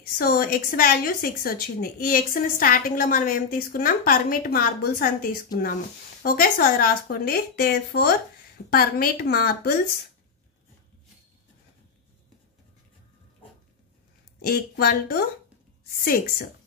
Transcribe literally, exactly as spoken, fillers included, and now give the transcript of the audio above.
So X value six వచ్చింది. ఈ ఎక్స్ని స్టార్టింగ్లో మనం ఏం తీసుకున్నాం? పర్మిట్ మార్బుల్స్ అని తీసుకున్నాము. ఓకే, సో అది రాసుకోండి. Therefore permit marbles equal to six.